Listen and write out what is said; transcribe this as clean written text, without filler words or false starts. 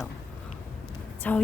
저.